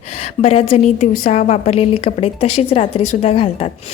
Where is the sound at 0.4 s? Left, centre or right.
Left.